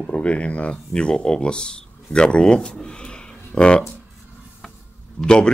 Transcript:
Управление на ниво област Габрово. Добри.